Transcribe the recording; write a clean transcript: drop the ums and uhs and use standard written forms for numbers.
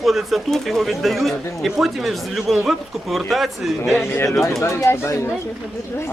Знаходиться тут, його віддають, і потім він в будь-якому випадку повертається і йде додому.